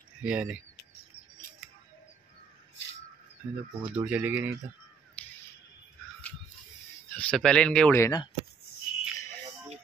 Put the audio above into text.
ये नहीं तो बहुत दूर चले गए, नहीं तो सबसे पहले इनके उड़े ना।